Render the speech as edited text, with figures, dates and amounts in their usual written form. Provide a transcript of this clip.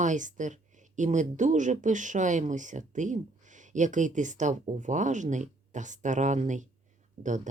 Майстер, і ми дуже пишаємося тим, який ти став уважний та старанний.